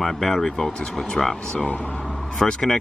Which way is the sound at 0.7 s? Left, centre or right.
Left.